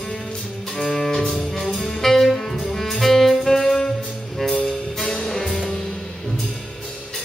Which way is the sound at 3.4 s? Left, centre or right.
Centre.